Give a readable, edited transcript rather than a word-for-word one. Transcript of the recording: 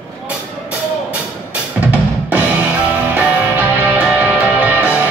(no speech)